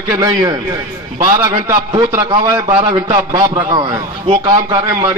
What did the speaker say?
के नहीं है। 12 घंटा पोत रखा हुआ है, 12 घंटा बाप रखा हुआ है, वो काम कर रहे हैं।